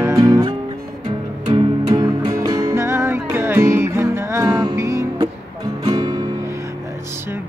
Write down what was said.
Na ika'y hanapin at sabihin.